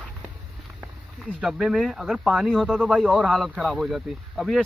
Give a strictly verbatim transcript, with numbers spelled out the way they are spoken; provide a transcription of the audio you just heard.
इस डब्बे में अगर पानी होता तो भाई और हालत ख़राब हो जाती। अब ये।